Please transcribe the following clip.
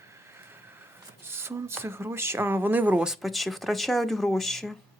Сонце, гроші. А, вони в розпачі, втрачають гроші.